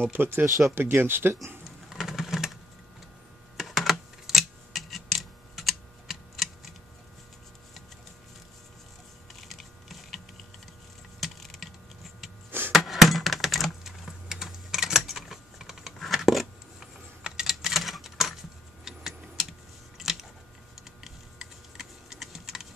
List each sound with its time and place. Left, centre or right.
0.1 s speech: right
1.9 s a sound: centre
3.5 s typing: centre
9.5 s typing: centre
12.4 s a sound: right
12.7 s typing: centre
18.9 s clock: centre
20.0 s a sound: centre
21.0 s typing: centre